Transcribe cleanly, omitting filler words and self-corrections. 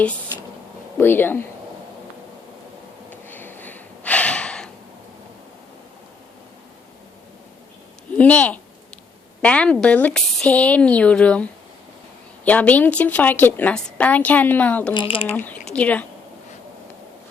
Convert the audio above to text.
Buyurun. Ne? Ben balık sevmiyorum. Ya benim için fark etmez. Ben kendime aldım o zaman. Hadi yürü.